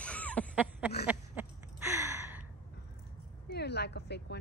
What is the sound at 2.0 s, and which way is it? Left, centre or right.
Gasp, centre.